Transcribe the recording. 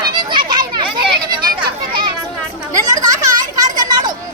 నిన్నటి దాకా ఆయన కాడు తిన్నాడు.